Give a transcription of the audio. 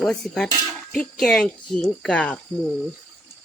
ว่าสิผัดพริกแกงขิงกากหมู